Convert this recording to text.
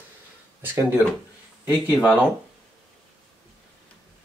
اش كنديرو؟ Équivalent.